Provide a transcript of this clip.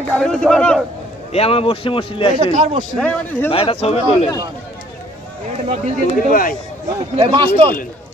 এ আমার বসে বসে আসেন ভাই, একটা ছবি তোলেন ভাই।